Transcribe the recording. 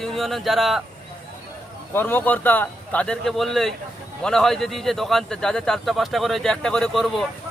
ইউনিয়নের যারা কর্মকর্তা তাদেরকে বললেই মনে হয় যদি যে দোকান যাদের 4টা 5টা করে হয়েছে একটা করে করব।